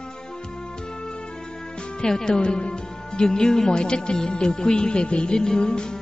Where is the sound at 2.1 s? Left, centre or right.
Centre.